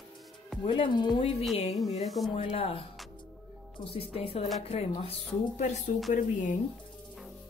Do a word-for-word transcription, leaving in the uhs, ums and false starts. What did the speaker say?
Huele muy bien, mire cómo es la consistencia de la crema, súper, súper bien.